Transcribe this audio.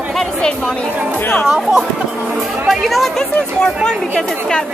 Had to save money. Isn't that awful? But you know what? This is more fun because it's got